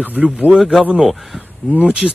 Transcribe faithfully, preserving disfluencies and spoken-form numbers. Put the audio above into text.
В любое говно. Ну, чисто.